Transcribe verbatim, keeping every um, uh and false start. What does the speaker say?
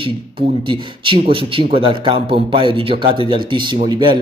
Punti, cinque su cinque dal campo e un paio di giocate di altissimo livello.